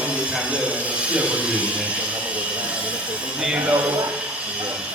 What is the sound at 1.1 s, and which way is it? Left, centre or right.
Speech, right.